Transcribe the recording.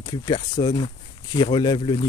Plus personne qui relève le niveau.